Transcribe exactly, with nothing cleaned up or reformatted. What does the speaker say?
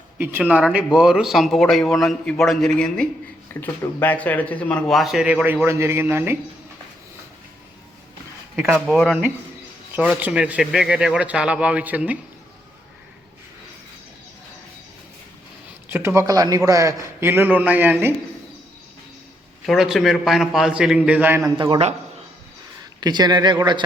ఇచ్చున్నారండి. Bore, sump కూడా ఇవ్వడం ఇవ్వడం జరిగింది. ఇక్కడ చుట్టూ బ్యాక్ సైడ్ వచ్చేసి మనకు వాష్ ఏరియా కూడా ఇవ్వడం జరిగిందండి. ఇక్కడ బోర్ అండి, చూడొచ్చు మీరు. Set back area కూడా చాలా బాగా ఇచ్చింది. చుట్టుపక్కల అన్నీ కూడా ఇల్లులు ఉన్నాయండి. చూడొచ్చు మీరు పైన fall ceiling design అంతా కూడా. కిచెన్ ఏరియా కూడా.